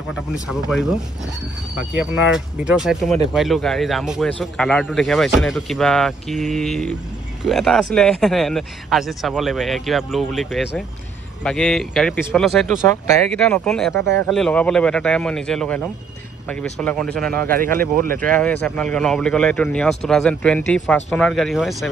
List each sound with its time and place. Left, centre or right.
0.1 s a man's voice: centre
18.0 s speech: right
18.3 s a man's voice: centre